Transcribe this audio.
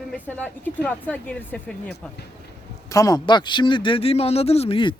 Mesela iki tur atsa gelir seferini yapar. Tamam bak şimdi dediğimi anladınız mı Yiğit?